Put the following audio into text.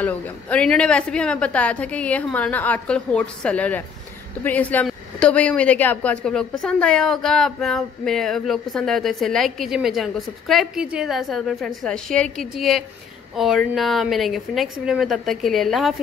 हो गया। और इन्होंने वैसे भी हमें बताया था कि ये हमारा ना आजकल हॉट सेलर है, तो फिर इसलिए हम तो भाई उम्मीद है कि आपको आज का व्लॉग पसंद आया होगा। अपना मेरे व्लॉग पसंद आया तो इसे लाइक कीजिए, मेरे चैनल को सब्सक्राइब कीजिए, ज़्यादा से ज़्यादा अपने फ्रेंड्स के साथ शेयर कीजिए और ना मिलेंगे फिर नेक्स्ट वीडियो में। तब तक के लिए अल्लाह हाफिज़।